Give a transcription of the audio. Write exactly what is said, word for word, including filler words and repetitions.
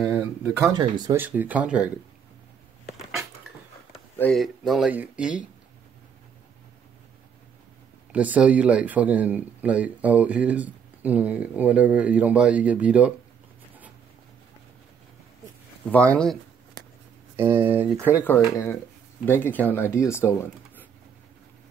And the contractor, especially the contractor, they don't let you eat. They sell you like fucking like, oh, here's whatever. You don't buy it, you get beat up. Violent, and your credit card and bank account I D is stolen.